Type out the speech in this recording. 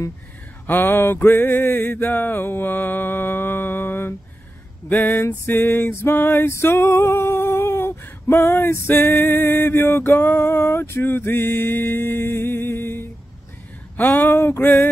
How great thou art. Then sings my soul, my Savior God, to thee. How great.